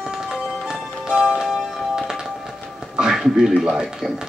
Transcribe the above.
I really like him.